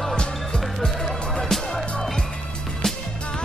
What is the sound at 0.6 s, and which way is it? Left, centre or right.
Music, centre.